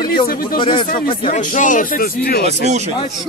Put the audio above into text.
Милиция, вы должны сами знать, что надо делать. Послушайте.